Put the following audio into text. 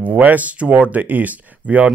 West toward the east. We are